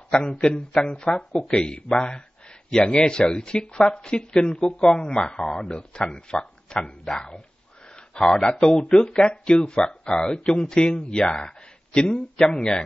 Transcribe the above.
Tăng kinh tăng pháp của Kỳ Ba và nghe sự thuyết pháp thuyết kinh của con mà họ được thành Phật thành đạo. Họ đã tu trước các chư Phật ở Trung Thiên và 900.000.